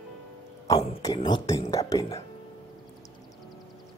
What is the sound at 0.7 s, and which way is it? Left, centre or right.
Speech, centre.